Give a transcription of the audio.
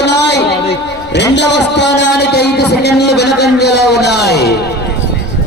ఉన్నాయి. రెండవ స్థానానికి 5 సెకండ్లు వెనుకంజలో ఉన్నాయి.